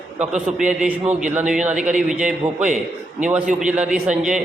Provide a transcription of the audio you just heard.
Doctor Supriya Deshmukh, जिल्हा नियोजन अधिकारी विजय भोपळे, निवासी उपजिल्हाधिकारी संजय.